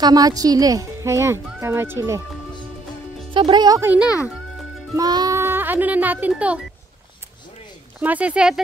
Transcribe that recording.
Kamachile. Ayan, kamachile. Sobray okay na. Ano na natin to. Masesettle.